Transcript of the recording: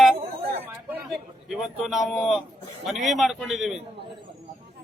ಇವತ್ತು ನಾವು ಮನವಿ ಮಾಡ್ಕೊಂಡಿದ್ದೀವಿ.